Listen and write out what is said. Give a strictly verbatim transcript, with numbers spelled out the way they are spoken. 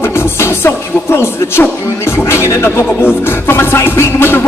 You will see soak you, with flows to the choke you, leave you hanging in the vocal move from a tight beating with the.